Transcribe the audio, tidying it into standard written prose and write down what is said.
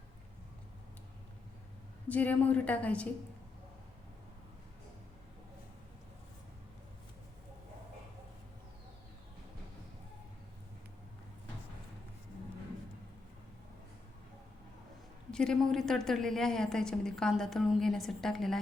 जिरे मोहरी टाकायची. जिरे मोहरी तडतडलेली आहे. आता याच्यामध्ये कांदा तळून घेण्यासाठी टाकलेला आहे.